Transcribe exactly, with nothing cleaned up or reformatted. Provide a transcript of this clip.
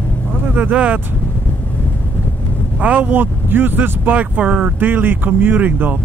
Other than that, I won't use this bike for daily commuting though.